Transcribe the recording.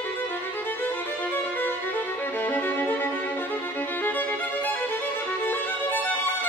(no speech)